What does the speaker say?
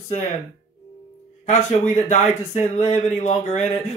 sin. How shall we that died to sin live any longer in it?